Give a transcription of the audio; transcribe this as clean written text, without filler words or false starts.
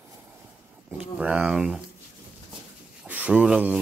It's brown. Fruit of the